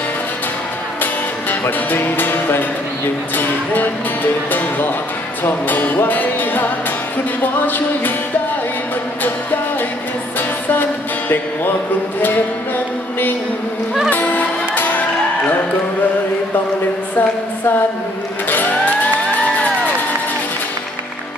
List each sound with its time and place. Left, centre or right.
1.5 s speech: left
10.7 s music: left
17.2 s a sound: left
18.5 s music: left